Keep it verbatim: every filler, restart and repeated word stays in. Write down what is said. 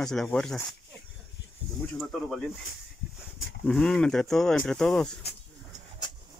Hace la fuerza. De muchos no toro valiente. Uh-huh, entre todo, entre todos.